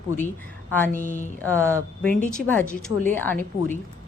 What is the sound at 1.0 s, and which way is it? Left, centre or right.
Speech, left.